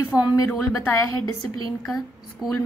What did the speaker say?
Form में role बताया है डिसिप्लिन का स्कूल।